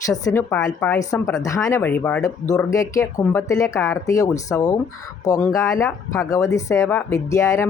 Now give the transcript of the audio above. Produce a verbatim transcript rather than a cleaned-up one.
ഉഷസ്സിനു പാൽപ്പായസം പ്രധാന വഴിപാടും ദുർഗയ്ക്ക് കുംഭത്തിലെ കാർത്തിക ഉത്സവവും പൊങ്കാല, ഭഗവതിസേവ, വിദ്യാരംഭ.